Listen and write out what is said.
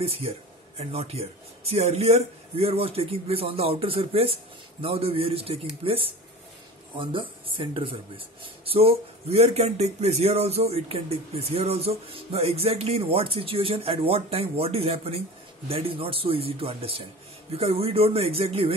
Place here and not here. See, earlier wear was taking place on the outer surface, now the wear is taking place on the center surface. So wear can take place here also, it can take place here also. Now exactly in what situation, at what time, what is happening, that is not so easy to understand, because we don't know exactly when.